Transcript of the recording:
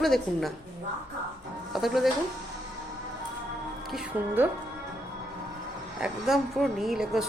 দেখুন না, পাতাগুলো দেখুন কি সুন্দর, একদম পুরো নীল, একদম।